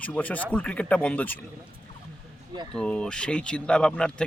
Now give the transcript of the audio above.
কিছু বছর স্কুল ক্রিকেটটা বন্ধ ছিল, তো সেই চিন্তা ভাবনার থেকে।